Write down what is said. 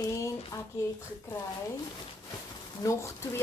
En ek het gekry nog twee.